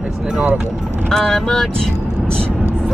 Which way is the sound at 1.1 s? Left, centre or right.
Centre.